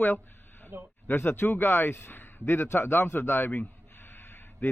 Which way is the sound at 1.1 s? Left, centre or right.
Left.